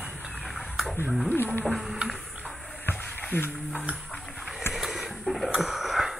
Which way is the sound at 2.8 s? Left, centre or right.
Left.